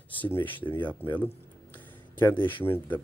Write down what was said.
Silme işlemi yapmayalım. Kendi eşimin de.